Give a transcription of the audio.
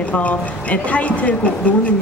Never의 타이틀곡 No는.